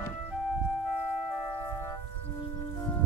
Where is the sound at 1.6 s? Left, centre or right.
Left.